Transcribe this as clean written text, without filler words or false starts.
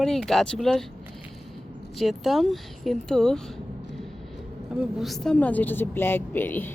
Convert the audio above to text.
এই গাছগুলোর যেতাম, কিন্তু আমি বুঝতাম না যে এটা যে ব্ল্যাকবেরি।